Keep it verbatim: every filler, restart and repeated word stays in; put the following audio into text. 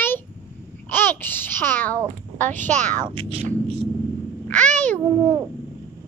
Eggshell, a shell. I.